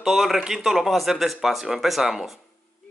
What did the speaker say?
Todo el requinto lo vamos a hacer despacio. Empezamos.